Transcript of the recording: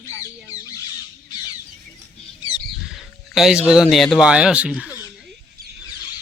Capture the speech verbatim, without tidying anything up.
Guys, બધો નેદવા આવ્યો છે.